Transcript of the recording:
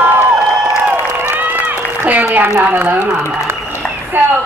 Clearly, I'm not alone on that. So